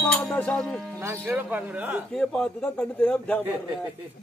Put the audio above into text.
சாமி. நான் கீழே பாக்குறேன். கீழே பார்த்து தான் கண்ணு தெரியாம.